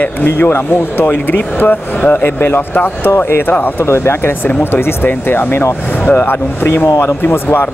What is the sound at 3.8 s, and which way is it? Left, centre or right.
Speech, left.